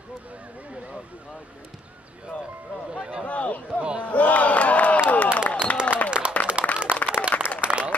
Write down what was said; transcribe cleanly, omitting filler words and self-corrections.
Bravo.